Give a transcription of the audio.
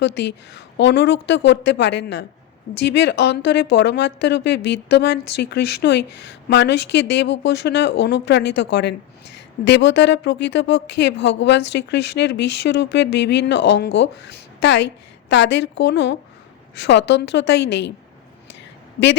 প্রতি অনুরক্ত করতে পারেন না। জীবের অন্তরে পরমাত্মারূপে বিদ্যমান শ্রীকৃষ্ণই মানুষকে দেব উপাসনায় অনুপ্রাণিত করেন। দেবতারা প্রকৃতপক্ষে ভগবান শ্রীকৃষ্ণের বিশ্বরূপের বিভিন্ন অঙ্গ, তাই তাদের কোনো স্বতন্ত্রতাই নেই। বেদে।